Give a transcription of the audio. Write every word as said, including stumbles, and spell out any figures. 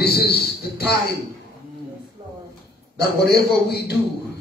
This is the time that whatever we do,